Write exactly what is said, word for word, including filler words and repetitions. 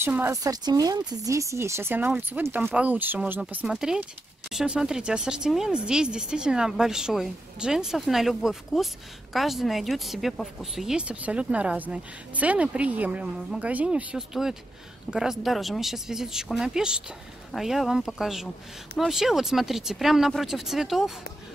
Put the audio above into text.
Общем, ассортимент здесь есть. Сейчас я на улицу выйду, там получше можно посмотреть. В общем, смотрите, ассортимент здесь действительно большой. Джинсов на любой вкус, каждый найдет себе по вкусу. Есть абсолютно разные. Цены приемлемые. В магазине все стоит гораздо дороже. Мне сейчас визиточку напишут, а я вам покажу. Ну, вообще, вот смотрите, прямо напротив цветов.